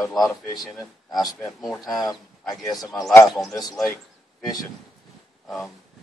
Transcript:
A lot of fish in it. I spent more time, I guess, in my life on this lake fishing.